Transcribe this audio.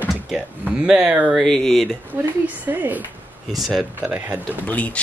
To get married. What did he say? He said that I had to bleach.